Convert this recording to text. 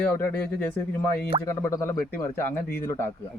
അവരുടെ വെച്ച് JCB ചുമ്മാ ഈ ഇഞ്ചി കണ്ടം പെട്ടെന്ന് നല്ല വെട്ടി മറിച്ച് അങ്ങനെ രീതിയിലോട്ടാക്കുക.